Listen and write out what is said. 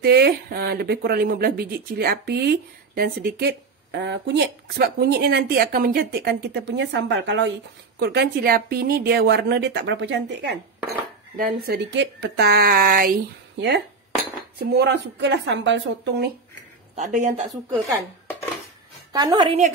Lebih kurang 15 biji cili api dan sedikit kunyit. Sebab kunyit ni nanti akan mencantikkan kita punya sambal. Kalau ikutkan cili api ni dia warna dia tak berapa cantik kan. Dan sedikit petai, ya. Semua orang sukalah sambal sotong ni. Tak ada yang tak suka kan. Kak Noh hari ni.